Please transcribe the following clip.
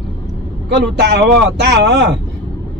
Koj lus tas los tas los.